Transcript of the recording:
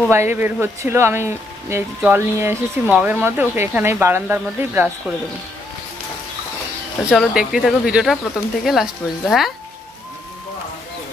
বাইরে বের হচ্ছিল, আমি এই জল নিয়ে এসেছি মগের মধ্যে, ওকে এখানেই বারান্দার মধ্যেই ব্রাশ করে দেবো। তো চলো দেখতেই থাকো ভিডিওটা প্রথম থেকে লাস্ট পর্যন্ত। হ্যাঁ।